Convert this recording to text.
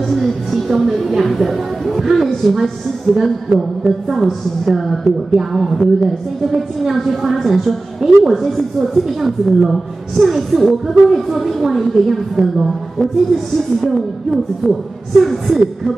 是其中的两个。他很喜欢狮子跟龙的造型的果雕哦，对不对？所以就会尽量去发展说，哎，我这次做这个样子的龙，下一次我可不可以做另外一个样子的龙？我这次狮子用柚子做，下次可。